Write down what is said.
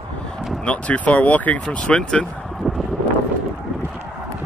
Not too far walking from Swinton.